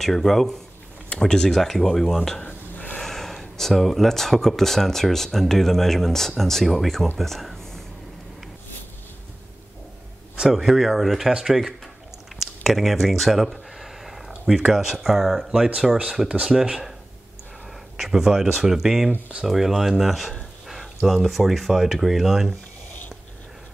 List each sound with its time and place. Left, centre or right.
0.0 s speech: centre
2.7 s snort: left
3.0 s speech: centre
7.2 s a sound: centre
10.5 s speech: centre
12.4 s a sound: centre
14.7 s speech: centre
17.9 s speech: centre